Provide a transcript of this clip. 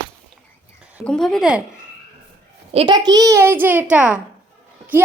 এরকমভাবে দেয়। এটা কি? এই যে এটা কি?